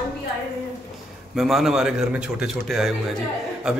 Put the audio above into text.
मेहमान हमारे घर में छोटे छोटे आए हुए हैं जी। अभी।